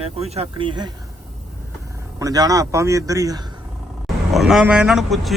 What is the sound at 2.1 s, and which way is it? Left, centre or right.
Speech, centre.